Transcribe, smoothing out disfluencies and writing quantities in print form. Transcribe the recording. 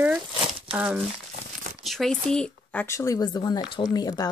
Tracy actually was the one that told me about